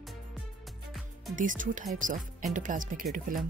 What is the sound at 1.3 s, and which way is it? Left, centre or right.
Speech, right.